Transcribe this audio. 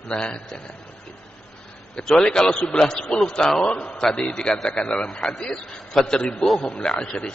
Nah, jangan begitu. Kecuali kalau sudah 10 tahun, tadi dikatakan dalam hadis, fadribuhum li'asyri.